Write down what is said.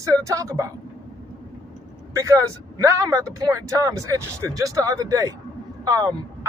There to talk about? Because now I'm at the point in time, it's interesting. Just the other day,